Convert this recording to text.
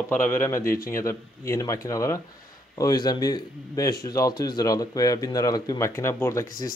Para veremediği için ya da yeni makinalara. O yüzden bir 500-600 liralık veya 1000 liralık bir makine buradaki sistem.